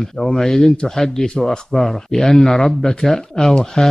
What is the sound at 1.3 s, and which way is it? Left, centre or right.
Speech, left.